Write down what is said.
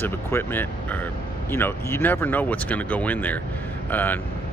Of equipment, or you know, you never know what's going to go in there.